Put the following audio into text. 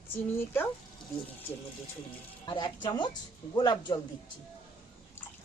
চিনিটাও দিয়ে দিচ্ছি এর মধ্যে ছড়িয়ে, আর 1 চামচ গোলাপ জল দিচ্ছি।